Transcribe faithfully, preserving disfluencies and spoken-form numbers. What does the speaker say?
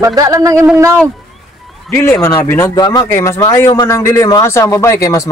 Baga lang ng imong naong. Dili man na binagga ma kay mas maayo man ang dili maasa ang babae kay mas.